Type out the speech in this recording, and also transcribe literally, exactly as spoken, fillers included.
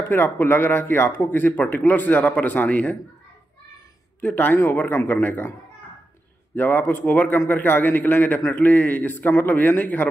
फिर आपको लग रहा है कि आपको किसी पर्टिकुलर से ज़्यादा परेशानी है, तो ये टाइम है ओवरकम करने का। जब आप उसको ओवरकम करके आगे निकलेंगे, डेफिनेटली इसका मतलब ये नहीं कि हर।